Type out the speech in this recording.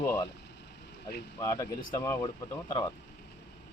పోవాలి. అది ఆట గెలుస్తామా ఓడిపోతామా తర్వాత.